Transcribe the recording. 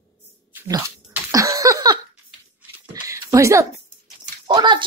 Loh. What is that? Oh, that's